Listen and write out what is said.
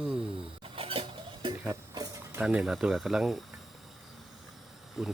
นี่ครับตอนนี้นะตัวกำลัง อุ่น